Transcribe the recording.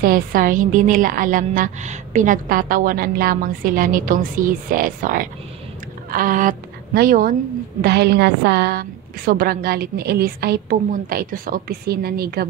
Cesar. Hindi nila alam na pinagtatawanan lamang sila nitong si Cesar. At ngayon, dahil nga sa sobrang galit ni Elise ay pumunta ito sa opisina ni Gab.